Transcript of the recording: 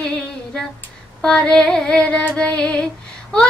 पारेर गए। ओ।